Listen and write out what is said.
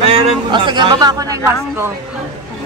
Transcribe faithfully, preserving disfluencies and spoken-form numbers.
O sige, baba ko na yung mask ko.